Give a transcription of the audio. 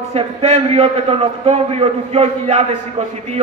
Σεπτέμβριο και τον Οκτώβριο του 2022.